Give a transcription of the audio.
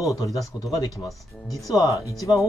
を取り出すことができます。実は一番